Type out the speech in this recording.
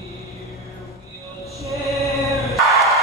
Wheelchair.